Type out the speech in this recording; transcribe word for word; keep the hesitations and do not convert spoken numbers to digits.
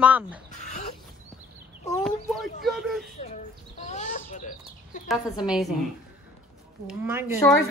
Mom. Oh my goodness. Stuff is amazing. Oh my goodness. Shore's.